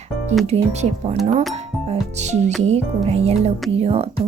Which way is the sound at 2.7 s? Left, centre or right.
Right.